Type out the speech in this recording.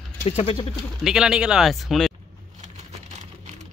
پچھے، پچھے، پچھے، پچھے۔ نکلا، نکلا، ہݨ۔